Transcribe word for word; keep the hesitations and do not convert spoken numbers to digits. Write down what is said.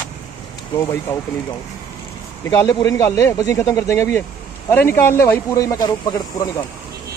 लो भाई खाओ पनीर खाओ, निकाल ले पूरे, निकाल ले, बस ये खत्म कर देंगे अभी ये। अरे निकाल ले भाई पूरे ही, मैं करो पकड़ पूरा निकाल।